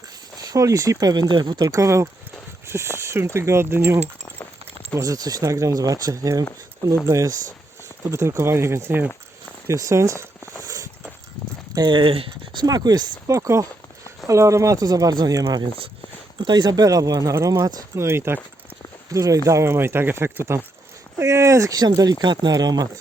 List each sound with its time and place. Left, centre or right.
0.3 s speech: right
1.6 s speech: right
4.9 s speech: right
7.0 s speech: right
11.7 s speech: right
12.5 s speech: right
13.2 s speech: right
16.4 s speech: right
17.9 s speech: right
19.1 s speech: right
19.5 s speech: right
21.2 s speech: right
21.8 s speech: right